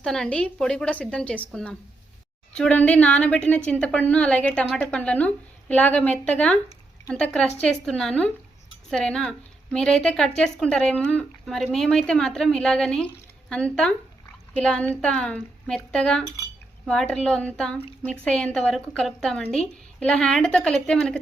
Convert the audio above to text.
వస్తానండి, పొడి కూడా సిద్ధం చేసుకుందాం. చూడండి, నానబెట్టిన చింతపండును అలాగే టమాటా పండ్లను ఇలాగ మెత్తగా అంతా క్రష్ చేస్తున్నాను, సరేనా? మీరైతే కట్ చేసుకుంటారేమో, మరి మేమైతే మాత్రం ఇలాగనే అంతా ఇలా అంతా మెత్తగా వాటర్లో అంతా మిక్స్ అయ్యేంత వరకు కలుపుతామండి. ఇలా హ్యాండ్తో కలిపితే మనకి.